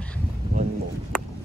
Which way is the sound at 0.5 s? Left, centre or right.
Right.